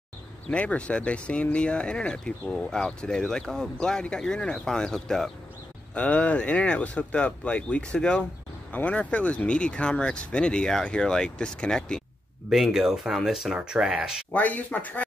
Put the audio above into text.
Neighbor said they seen the internet people out today. They're like, oh, I'm glad you got your internet finally hooked up. The internet was hooked up like weeks ago. I wonder if it was Mediacom or Xfinity out here like disconnecting. Bingo, found this in our trash. Why use my trash?